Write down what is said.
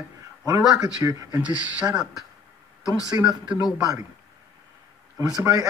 on a rocker chair and just shut up. Don't say nothing to nobody. And when somebody